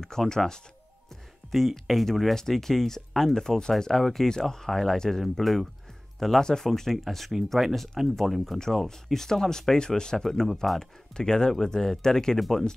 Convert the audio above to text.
Contrast. The AWSD keys and the full-size arrow keys are highlighted in blue, the latter functioning as screen brightness and volume controls. You still have space for a separate number pad, together with the dedicated buttons.